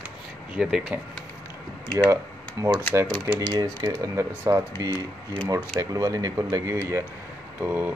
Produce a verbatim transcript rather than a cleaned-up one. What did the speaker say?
ये देखें, या मोटरसाइकिल के लिए इसके अंदर साथ भी ये मोटरसाइकिल वाली निपल लगी हुई है। तो।